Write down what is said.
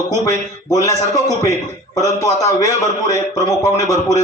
खूप आहे, बोलण्यासारखं खूप आहे, परंतु आता वेळ भरपूर आहे, प्रमुख पाहुणे भरपूर आहे.